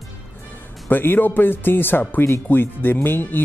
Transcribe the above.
But it opens things up pretty quick. The main